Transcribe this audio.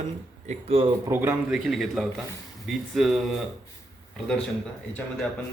एक प्रोग्राम देखील घेतला होता बीज प्रदर्शनचा. याच्यामध्ये आपण.